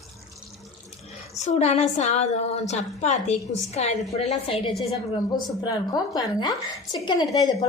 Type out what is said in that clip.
சூடான சாதம், சப்பாத்தி, குஸ்கா இது கூடலாம் சைடு வச்சு சாப்பிட ரொம்ப சூப்பராக இருக்கும். பாருங்கள், சிக்கன் எடுத்தால் இது போல்.